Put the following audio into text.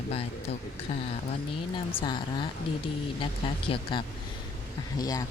บายตกค่ะ วันนี้นำสาระดีๆนะคะ เกี่ยวกับ ยา